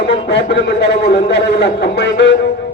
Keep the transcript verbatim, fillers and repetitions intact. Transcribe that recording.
ప్యాపిలి మండలము, నంద్యాల జిల్లా కంబైండ్.